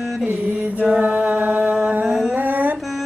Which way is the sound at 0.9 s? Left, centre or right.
Right.